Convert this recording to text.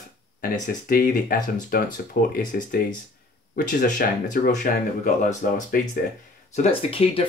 an SSD. The Atoms don't support SSDs, which is a shame. It's a real shame that we've got those lower speeds there. So that's the key difference.